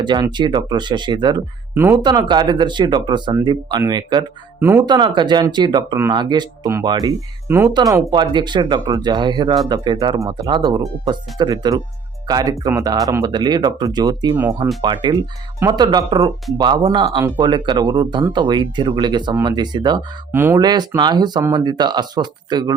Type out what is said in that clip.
ಖಜಾಂಚಿ ಡಾಕ್ಟರ್ ಶಶಿಧರ್, ನೂತನ ಕಾರ್ಯದರ್ಶಿ ಡಾಕ್ಟರ್ ಸಂದೀಪ್ ಅನ್ವೇಕರ್, ನೂತನ ಖಜಾಂಚಿ ಡಾಕ್ಟರ್ ನಾಗೇಶ್ ತುಂಬಾಡಿ, ನೂತನ ಉಪಾಧ್ಯಕ್ಷ ಡಾಕ್ಟರ್ ಜಹೀರಾ ದಫೇದಾರ್ ಮೊದಲಾದವರು ಉಪಸ್ಥಿತರಿದ್ದರು. ಕಾರ್ಯಕ್ರಮದ ಆರಂಭದಲ್ಲಿ ಡಾಕ್ಟರ್ ಜ್ಯೋತಿ ಮೋಹನ್ ಪಾಟೀಲ್ ಮತ್ತು ಡಾಕ್ಟರ್ ಭಾವನಾ ಅಂಕೋಲೆಕರ್ ಅವರು ದಂತ ವೈದ್ಯರುಗಳಿಗೆ ಸಂಬಂಧಿಸಿದ ಮೂಳೆ ಸ್ನಾಯು ಸಂಬಂಧಿತ ಅಸ್ವಸ್ಥತೆಗಳು.